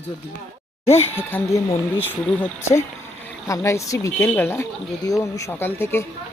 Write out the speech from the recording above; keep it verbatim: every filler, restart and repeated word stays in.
এখান দিয়ে মন্দির শুরু হচ্ছে। আমরা এসেছি বিকেলবেলা, যদিও আমি সকাল থেকে।